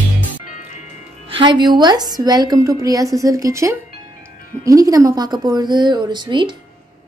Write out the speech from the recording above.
Hi viewers, welcome to Priya Sizzle Kitchen. இன்றைக்கி நம்ம பார்க்க போகிறது ஒரு ஸ்வீட்.